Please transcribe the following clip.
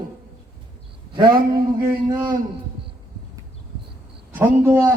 대한민국에 있는 전도와.